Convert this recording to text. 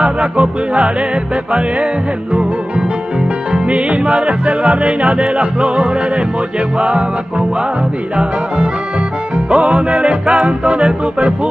Ko pyharépe ehendu. Mi madre selva, reina de las flores, rembojeguáva ko guavira. Con el encanto de tu perfume.